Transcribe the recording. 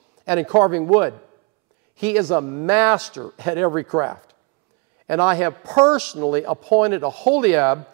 and in carving wood. He is a master at every craft. And I have personally appointed Aholiab,